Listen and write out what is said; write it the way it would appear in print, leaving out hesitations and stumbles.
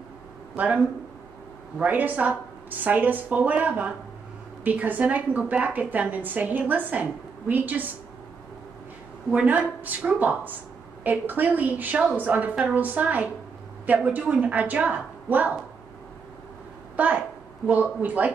Let them write us up, cite us for whatever, because then I can go back at them and say, hey, listen, we're not screwballs. It clearly shows on the federal side that we're doing our job well. But, well, we'd like